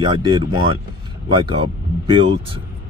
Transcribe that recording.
I did want like a built